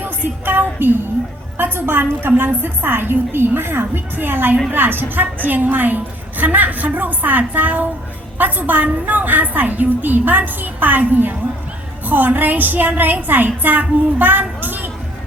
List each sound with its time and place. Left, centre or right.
0.4 s a woman's voice: right